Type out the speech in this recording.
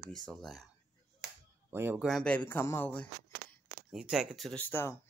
Be so loud. When your grandbaby come over, you take it to the store.